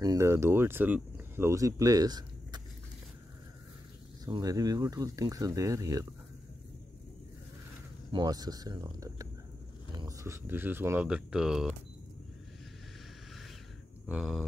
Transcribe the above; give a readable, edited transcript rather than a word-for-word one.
And though it's a lousy place, some very beautiful things are there here. Mosses and all that. Mosses. This is one of that.